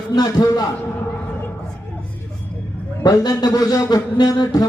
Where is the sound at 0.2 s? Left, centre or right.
Left.